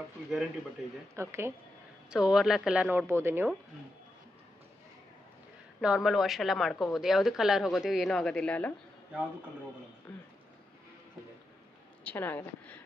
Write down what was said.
Full guarantee ಬಟ್ಟೆ ಇದೆ. Okay, so overlock ಎಲ್ಲ ನೋಡ್ಬೋದು ನೀವು. ನಾರ್ಮಲ್ ವಾಶ್ ಎಲ್ಲ ಮಾಡ್ಕೋಬೋದು. ಯಾವುದು ಕಲರ್ ಹೋಗೋದು ಏನೂ ಆಗೋದಿಲ್ಲ ಅಲ್ಲ? ಯಾವುದು ಕಲರ್ ಹೋಗಲ್ಲ. ಚೆನ್ನಾಗಿದೆ.